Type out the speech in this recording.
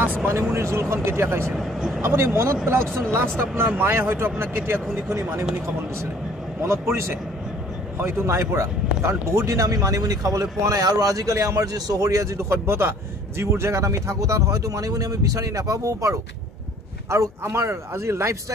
Last মানিমুনিৰ জোলখন কেতিয়া খাইছিলে? আপুনি মনত পেলাওকচোন, লাষ্ট আপোনাৰ মায়ে হয়তো আপোনাক কেতিয়া খুন্দি খুন্দি মানিমুনি খাবলৈ দিছিলে, মনত পৰিছে? হয়তো নাই পৰা, কাৰণ বহুত দিন আমি মানিমুনি খাবলৈ পোৱা নাই। আৰু আজিকালি আমাৰ যি চহৰীয়া যিটো সভ্যতা, যিবোৰ জেগাত আমি থাকোঁ, তাত হয়তো মানিমুনি আমি বিচাৰি নাপাবও পাৰোঁ। আৰু আমাৰ আজি লাইফষ্টাইল।